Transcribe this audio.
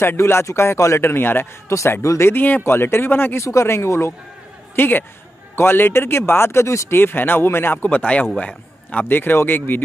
Schedule आ चुका है, call letter नहीं आ रहा है, तो शेड्यूल दे दिए हैं, कॉल लेटर भी बना के इशू कर रहे हैं वो लोग, ठीक है। कॉल लेटर के बाद का जो स्टेप है ना वो मैंने आपको बताया हुआ है, आप देख रहे होगे एक वीडियो।